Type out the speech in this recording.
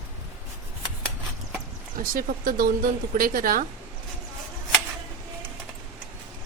असे फक्त दोन दोन तुकडे करा.